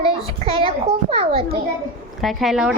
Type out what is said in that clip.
खायला खूप आवडते. काय खायला आवडतं?